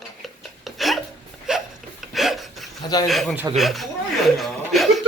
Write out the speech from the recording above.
가자, 핸드폰 찾으러. 또라이 아니야.